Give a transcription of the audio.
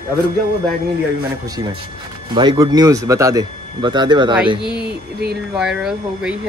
अबे रुक जा, वो बैग नहीं लिया अभी मैंने खुशी में। भाई गुड न्यूज़ बता दे, बता दे, बता दे। भाई ये रील वायरल हो गई है।